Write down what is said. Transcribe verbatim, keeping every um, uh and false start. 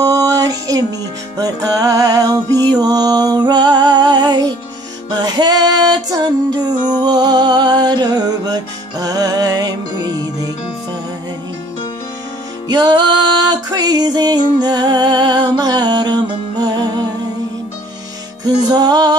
What hit me, but I'll be alright. My head's underwater, but I'm breathing fine. You're crazy and I'm out of my mind. 'Cause all